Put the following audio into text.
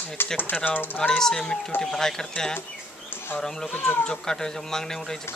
Tractor और गाड़ी से मिट्टी उट्टी भराई करते हैं और हम लोग को जो जॉब कार्ड जो मांगने उठे।